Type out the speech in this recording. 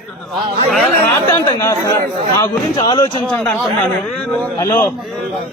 రాద్ధాంతం కాదు సార్, మా గురించి ఆలోచించండి అంటున్నాను. హలో.